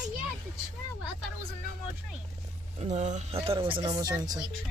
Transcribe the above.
Yeah, the train. I thought it was a normal train. No, I thought it was a normal train too.